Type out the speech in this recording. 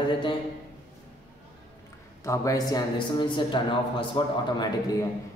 देते हैं। तो आप गाइस यहाँ देख सकते हैं turn off hotspot automatically है।